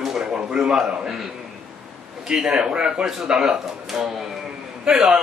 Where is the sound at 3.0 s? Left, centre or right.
Centre.